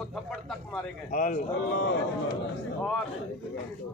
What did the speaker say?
थप्पड़ तक मारे गए और।